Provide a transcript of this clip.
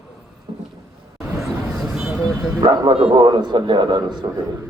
নাহমাদুহু ওয়া নুসাল্লি আলা রাসূলিহি।